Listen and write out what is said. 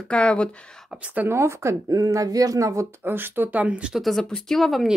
Такая вот обстановка, наверное, вот что-то запустила во мне.